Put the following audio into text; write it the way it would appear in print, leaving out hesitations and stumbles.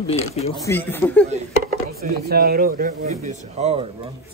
Bed for your feet. I'm saying tied up that way. This bitch hard, bro.